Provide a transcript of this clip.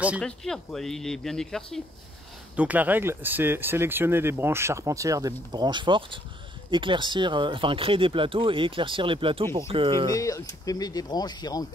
Plante respire, quoi. Il est bien éclairci. Donc la règle, c'est sélectionner des branches charpentières, des branches fortes, éclaircir, enfin créer des plateaux et éclaircir les plateaux pour que... Supprimer des branches qui rentrent.